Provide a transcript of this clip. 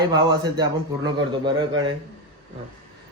भाव असेल ते आपण पूर्ण करतो, बरोबर का नाही? हा.